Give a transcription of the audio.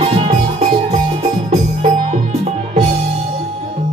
(no speech)